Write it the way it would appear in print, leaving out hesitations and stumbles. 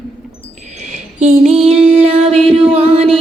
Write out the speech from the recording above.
ഇനിയില്ല വരുവാൻ.